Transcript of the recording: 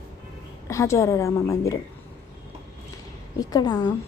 హజారరామ మందిరం. ఇక్కడ.